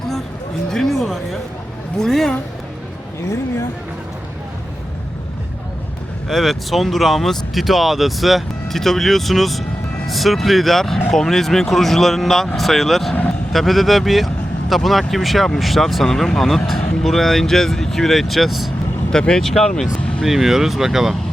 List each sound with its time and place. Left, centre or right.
0.7 s speech: centre
6.2 s speech: centre
19.1 s speech: centre
20.2 s speech: centre